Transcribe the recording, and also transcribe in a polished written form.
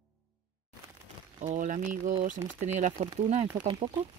Hola amigos, hemos tenido la fortuna, enfoca un poco.